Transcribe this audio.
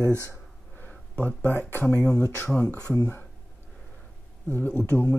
There's bud back coming on the trunk from the little dormant.